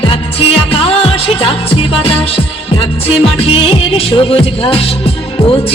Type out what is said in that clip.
ডাকছে আকাশ, ডাকছে বাতাস, ডাকছে মাঠের সবুজ ঘাস। ও।